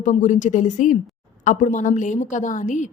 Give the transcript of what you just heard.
గురించి తెలిసి అప్పుడు మనం లేము కదా అని.